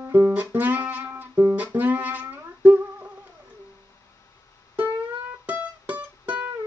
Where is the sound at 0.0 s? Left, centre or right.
Right.